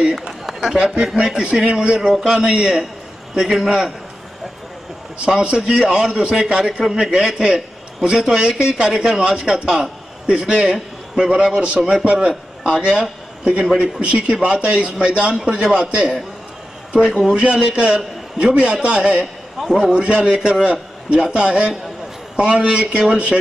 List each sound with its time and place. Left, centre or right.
0.5 s a sound: centre
1.2 s a man's voice: centre
5.2 s a man's voice: right
9.5 s a man's voice: centre; by 16.1 s right
17.1 s a man's voice: centre
17.6 s a man's voice: right